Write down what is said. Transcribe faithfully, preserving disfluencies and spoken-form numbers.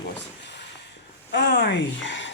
Ай.